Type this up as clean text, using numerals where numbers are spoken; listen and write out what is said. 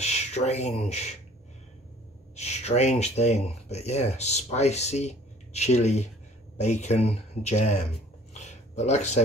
Strange, strange thing. But yeah, spicy chili bacon jam. But like I say,